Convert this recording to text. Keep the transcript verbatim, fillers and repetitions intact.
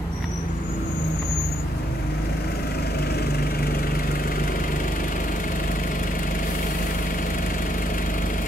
(no speech)